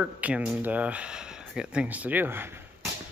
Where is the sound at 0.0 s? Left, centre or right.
Centre.